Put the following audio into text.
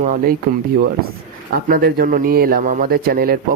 আলাইকুম ভিউয়ার্স, আপনাদের জন্য নিয়ে এলাম আমাদের চ্যানেলের।